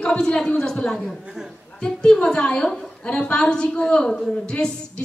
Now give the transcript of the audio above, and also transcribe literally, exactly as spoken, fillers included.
कविजीलाई दिउँ जस्तो लाग्यो, त्यति मजा आयो। र पारुजीको ड्रेस।